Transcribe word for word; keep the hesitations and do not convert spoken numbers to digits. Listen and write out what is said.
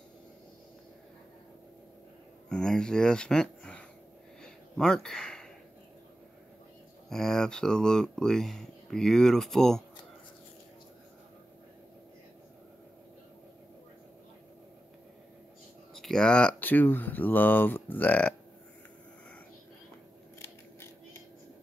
And there's the S Mint mark. Absolutely beautiful. Got to love that.